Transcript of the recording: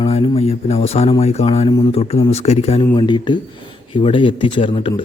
കാണാനും അയ്യപ്പനെ അവസാനമായി കാണാനും ഒന്ന് തൊട്ട് നമസ്കരിക്കാനും വേണ്ടിയിട്ട് ഇവിടെ എത്തിച്ചേർന്നിട്ടുണ്ട്.